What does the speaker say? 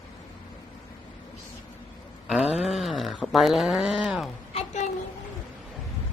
เขาไปแล้ว ไอตัวนี้